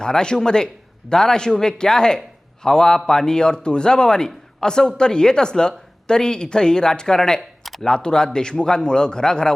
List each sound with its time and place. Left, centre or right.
0.0 s a man's voice: centre